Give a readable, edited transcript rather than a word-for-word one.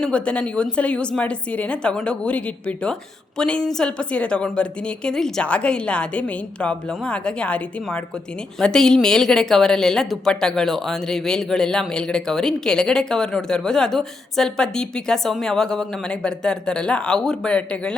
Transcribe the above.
ಗೊತ್ತಾ, ನಾನು ಒಂದ್ಸಲ ಯೂಸ್ ಮಾಡಿದ ಸೀರೆನ ತೊಗೊಂಡೋಗಿ ಊರಿಗೆ ಇಟ್ಬಿಟ್ಟು ಪುನಃ ಇನ್ನು ಸ್ವಲ್ಪ ಸೀರೆ ತೊಗೊಂಡು ಬರ್ತೀನಿ. ಏಕೆಂದರೆ ಇಲ್ಲಿ ಜಾಗ ಇಲ್ಲ, ಅದೇ ಮೇಯ್ನ್ ಪ್ರಾಬ್ಲಮ್. ಹಾಗಾಗಿ ಆ ರೀತಿ ಮಾಡ್ಕೋತೀನಿ. ಮತ್ತು ಇಲ್ಲಿ ಮೇಲ್ಗಡೆ ಕವರಲ್ಲೆಲ್ಲ ದುಪ್ಪಟ್ಟಗಳು, ಅಂದರೆ ವೇಲ್ಗಳೆಲ್ಲ ಮೇಲ್ಗಡೆ ಕವರ್. ಇನ್ನು ಕೆಳಗಡೆ ಕವರ್ ನೋಡ್ತಾ ಇರ್ಬೋದು, ಅದು ಸ್ವಲ್ಪ ದೀಪಿಕಾ, ಸೌಮ್ಯ ಅವಾಗವಾಗ ನಮ್ಮ ಮನೆಗೆ ಬರ್ತಾ ಇರ್ತಾರಲ್ಲ, ಅವ್ರ ಬಟ್ಟೆಗಳನ್ನ.